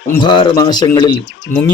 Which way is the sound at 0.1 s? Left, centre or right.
Centre.